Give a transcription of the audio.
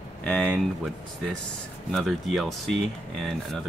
And what's this? Another DLC and another